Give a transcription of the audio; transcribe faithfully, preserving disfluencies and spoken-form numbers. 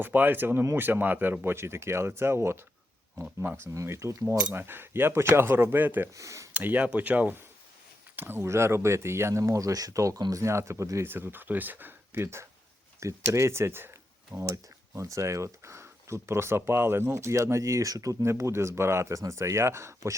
В пальці, воно мусить мати робочий такий, але це от, от максимум. І тут можна. Я почав робити, я почав вже робити. Я не можу ще толком зняти, подивіться, тут хтось під, під тридцять, от, оцей от. Тут просапали. Ну, я надію, що тут не буде збиратись на це. Я почав.